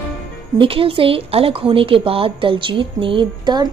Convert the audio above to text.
निखिल से अलग होने के बाद दलजीत ने दर्द।